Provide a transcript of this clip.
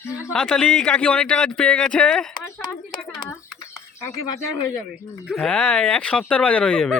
হাতালি, কাকি অনেক টাকা পেয়ে গেছে। কালকে বাজার হয়ে যাবে। হ্যাঁ, এক সপ্তাহের বাজার হয়ে যাবে।